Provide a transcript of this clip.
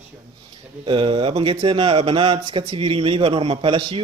Apvo nge tsena, pvana tsika tsipviri nyumeni pvanu harumwa palashi.